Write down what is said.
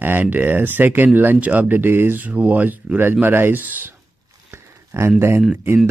And second lunch of the days was rajma rice. And then in